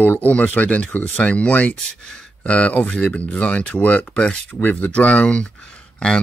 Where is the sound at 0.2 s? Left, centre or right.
Left.